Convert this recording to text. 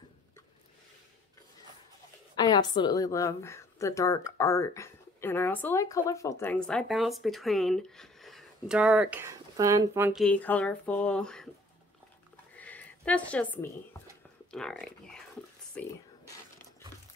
I absolutely love the dark art, and I also like colorful things. I bounce between dark, fun, funky, colorful. That's just me. Alright, let's see.